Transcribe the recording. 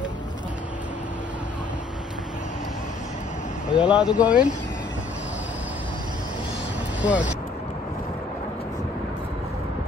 Are you allowed to go in? What?